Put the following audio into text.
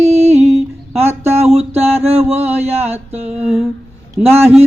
आता उतार वयात नाही.